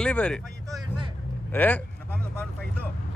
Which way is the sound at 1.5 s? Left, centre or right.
Centre.